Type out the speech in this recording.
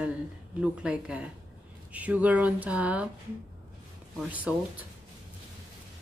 Look like a sugar on top or salt.